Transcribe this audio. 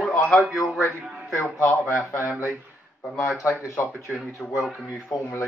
I hope you already feel part of our family, but may I take this opportunity to welcome you formally.